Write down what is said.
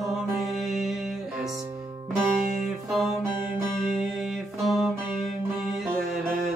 Mi, es, mi, fa, mi, mi, fa, mi, mi, re, re.